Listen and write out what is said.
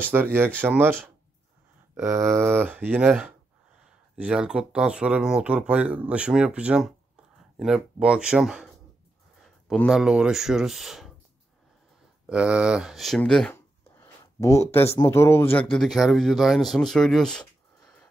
Arkadaşlar iyi akşamlar. Yine Jelkot'tan sonra bir motor paylaşımı yapacağım. Yine bu akşam bunlarla uğraşıyoruz. Şimdi bu test motoru olacak dedik. Her videoda aynısını söylüyoruz.